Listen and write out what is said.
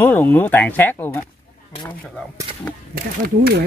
Ngứa luôn, ngứa tàn sát luôn á. Chắc có chuối rồi.